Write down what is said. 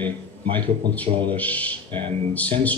Microcontrollers and sensors.